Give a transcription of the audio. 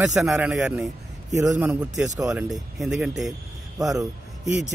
MSR Narayana గారిని ఈరోజు మనం గుర్తు చేసుకోవాలండి. ఎందుకంటే వారు ఈ